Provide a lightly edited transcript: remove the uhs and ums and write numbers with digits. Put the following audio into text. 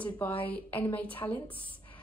By Anime Talents.